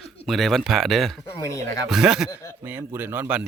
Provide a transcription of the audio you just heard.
มื้อใดวันพระเด้อ มื้อนี้นะครับ แม่มกูได้นอนบ้าน